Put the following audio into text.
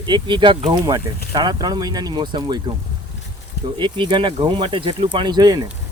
એક વીઘા ઘઉં માટે 3.5 મહિનાની મોસમ હોય ઘઉં, તો એક વીઘાના ઘઉં માટે જેટલું પાણી જોઈએ ને.